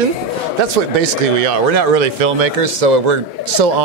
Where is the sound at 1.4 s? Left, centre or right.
Right.